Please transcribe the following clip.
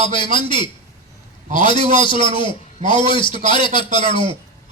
50 మంది ఆదివాసులను, మావోయిస్టు కార్యకర్తలను.